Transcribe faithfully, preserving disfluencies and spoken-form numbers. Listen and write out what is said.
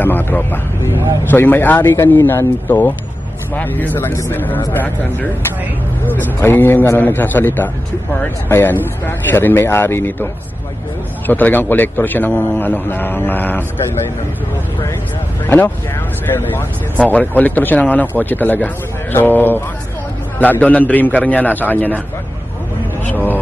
Mga tropa. So yung may-ari kanina nito, Isa lang din may back under. Ayun yung ano nagsasalita. Two parts. Ayan, siya rin may-ari nito. So talagang collector siya ng ano ng ah, Skyliner. Ano? Skyliner. Oh, collector siya ng ano, kotse talaga. So lahat daw ng dream car niya nasa kanya na. So.